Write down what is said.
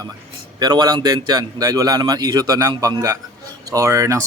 Pero walang dent yan dahil wala naman issue to ng bangga or ng